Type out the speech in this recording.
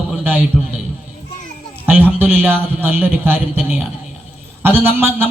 ഉണ്ടായിട്ടുണ്ട്. അൽഹംദുലില്ലാ, അത് നല്ലൊരു കാര്യം തന്നെയാണ്. അത്.